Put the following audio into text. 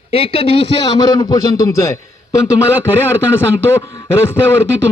एक दिवसीय आमरण उपोषण तुमचं आहे, पण तुम्हाला खऱ्या अर्थानं सांगतो, रस्त्यावरती.